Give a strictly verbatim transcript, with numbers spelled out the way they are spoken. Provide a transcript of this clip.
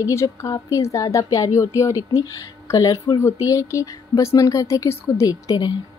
जो काफ़ी ज़्यादा प्यारी होती है और इतनी कलरफुल होती है कि बस मन करता है कि उसको देखते रहें।